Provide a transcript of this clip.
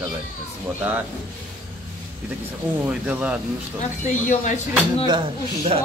Сказать. То есть, вот, и такие: ой, да ладно, ну что. Ах ты, ё очередной ушел.